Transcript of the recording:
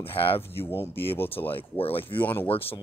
have, you won't be able to like work. Like if you want to work somewhere.